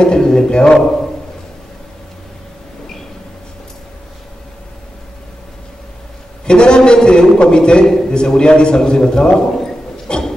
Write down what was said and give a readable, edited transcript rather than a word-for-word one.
El empleador. Generalmente un comité de seguridad y salud en el trabajo.